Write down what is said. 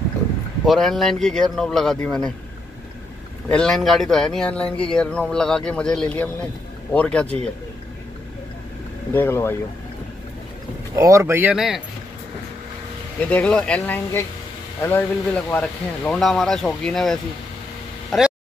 और N9 की gear knob लगा दी मैंने। L9 गाड़ी तो है नहीं, N9 की गियर नॉब लगा के मज़े ले लिए हमने, और क्या चाहिए। देख लो भाइयों। और भैया ने ये देख लो L9 के एलॉय व्हील भी लगवा रखे हैं। लौंडा हमारा शौकीन है वैसी। अरे।